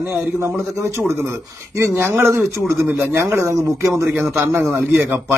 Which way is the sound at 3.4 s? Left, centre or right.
Right.